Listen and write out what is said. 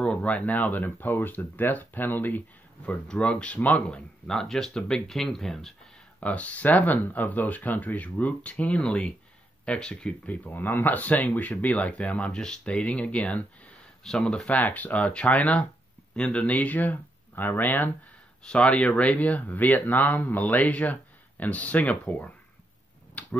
World right now that impose the death penalty for drug smuggling, not just the big kingpins. 7 of those countries routinely execute people. And I'm not saying we should be like them. I'm just stating again some of the facts. China, Indonesia, Iran, Saudi Arabia, Vietnam, Malaysia, and Singapore.